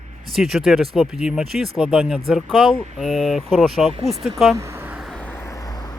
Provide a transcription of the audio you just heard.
Всі чотири склопідіймачі, складання дзеркал, хороша акустика.